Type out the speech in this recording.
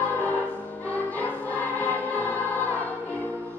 And that's why I love you.